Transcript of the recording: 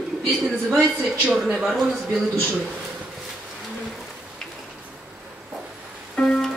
Песня называется «Черная ворона с белой душой».